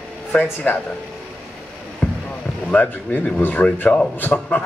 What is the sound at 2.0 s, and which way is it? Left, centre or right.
Boat, left.